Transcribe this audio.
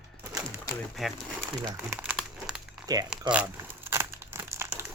ค่อยไปแพ็คทีหลัง แกะก่อน